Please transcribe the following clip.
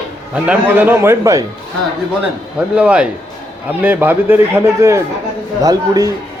আর নাম কি জানো? মহিব ভাই। হ্যাঁ জি বলেন। মহিবুল্লাহ ভাই, আপনি ভাবিদের এখানে যে ঝালপুরি।